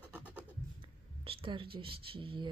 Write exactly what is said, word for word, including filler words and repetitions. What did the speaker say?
czterdzieści.